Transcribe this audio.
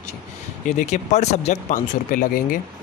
ये देखिए, पर सब्जेक्ट 500 रुपये लगेंगे।